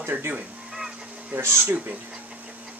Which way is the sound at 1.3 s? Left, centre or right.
Right.